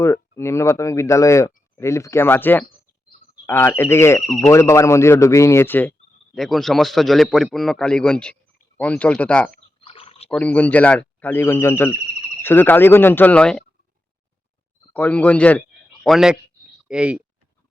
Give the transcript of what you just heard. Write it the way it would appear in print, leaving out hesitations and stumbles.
নিম্ন প্রাথমিক বিদ্যালয়ে রিলিফ ক্যাম্প আছে। আর এদিকে ভৈরব বাবার মন্দিরও ডুবিয়ে নিয়েছে। দেখুন, সমস্ত জলে পরিপূর্ণ কালীগঞ্জ অঞ্চল তথা করিমগঞ্জ জেলার কালীগঞ্জ অঞ্চল। শুধু কালীগঞ্জ অঞ্চল নয়, করিমগঞ্জের অনেক এই।